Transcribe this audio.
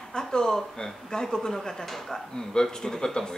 あと、外国の方とか。うん、外国の方も。